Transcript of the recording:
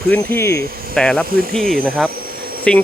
พื้นที่แต่ละพื้นที่นะครับ สิ่ง